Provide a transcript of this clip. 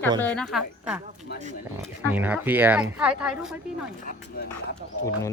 จัดเลยนะคะจ้ะ นี่นะครับพี่แอน ถ่ายรูปให้พี่หน่อย อุดหนุน